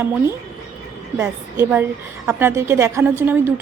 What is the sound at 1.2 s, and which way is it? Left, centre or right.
Speech, centre.